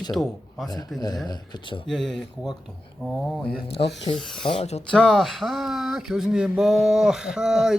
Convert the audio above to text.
도 봤을 때 이제 그렇죠. 예, 고각도. 예. 오케이. 아, 좋다. 자, 교수님, 뭐,